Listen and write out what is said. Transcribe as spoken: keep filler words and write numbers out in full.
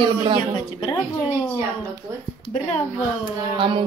Bravo. Ia face bravo. Piciulicii a plăcut? Bravo. Am.